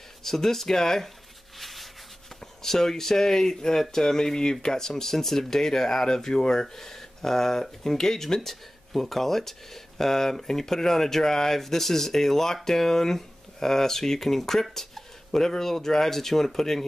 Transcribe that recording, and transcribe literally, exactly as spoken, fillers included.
So this guy, so you say that uh, maybe you've got some sensitive data out of your uh, engagement, we'll call it, um, and you put it on a drive. This is a lockdown, uh, so you can encrypt whatever little drives that you want to put in here.